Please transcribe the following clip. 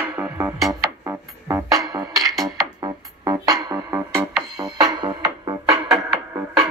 (no speech)